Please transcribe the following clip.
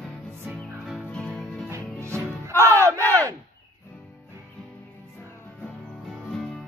Amen.